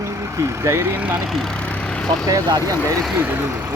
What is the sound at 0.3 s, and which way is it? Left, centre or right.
Speech, right.